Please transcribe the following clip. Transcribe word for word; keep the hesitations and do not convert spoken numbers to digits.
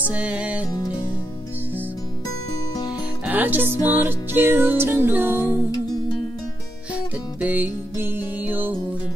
Sadness. I just wanted you to know that, baby, you're the